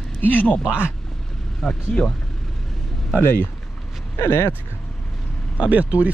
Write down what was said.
Esnobar. Aqui, ó. Olha aí. Elétrica. Abertura e